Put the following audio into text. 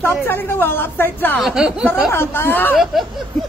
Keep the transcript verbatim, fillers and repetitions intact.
Stop turning the world upside down. Sarap.